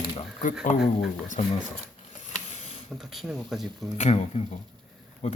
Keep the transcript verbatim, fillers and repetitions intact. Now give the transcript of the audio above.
끝. 어이구, 어이구, 어이구, 설명서. 딱 키는 것까지 보여. 키는 거, 키는 거.